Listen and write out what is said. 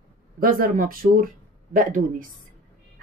جزر مبشور، بقدونس.